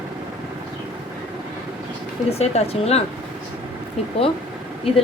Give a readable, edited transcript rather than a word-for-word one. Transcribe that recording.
இது சேர்த்தாச்சுங்களா? இப்போது இதில்.